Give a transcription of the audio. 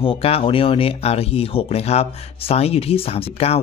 Hoka One One Arahi 6 นะครับ ไซส์อยู่ที่ 39